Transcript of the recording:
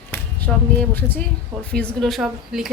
সব নিয়ে বসেছি, ওর ফিসগুলো সব লিখে।